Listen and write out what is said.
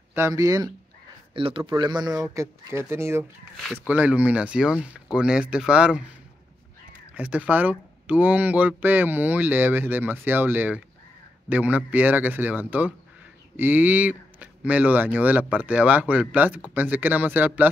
También el otro problema nuevo que he tenido es con la iluminación, con este faro. Este faro tuvo un golpe muy leve, demasiado leve, de una piedra que se levantó y me lo dañó de la parte de abajo, el plástico. Pensé que nada más era el plástico.